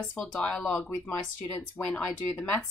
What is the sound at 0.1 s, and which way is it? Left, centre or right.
Speech, centre.